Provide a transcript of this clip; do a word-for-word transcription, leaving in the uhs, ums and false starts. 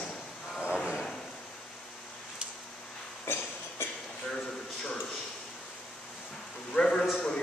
Amen. Affairs of the Church. With reverence for the